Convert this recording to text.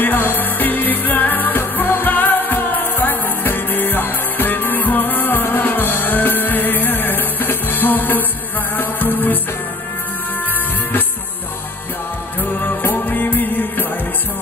เอาอีกแล้วกับความรักความตายคงไม่ได้อยากเป็นควาย พอพูดแล้วคงไม่สัน สันดานอย่างเธอคงไม่มีใครชอบ